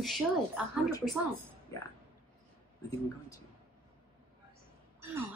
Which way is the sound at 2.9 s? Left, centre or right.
Centre.